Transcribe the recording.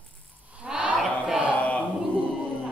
Haka.